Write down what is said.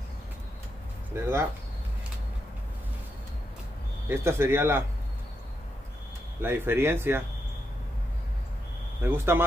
¿Verdad? Esta sería la diferencia. Me gusta más.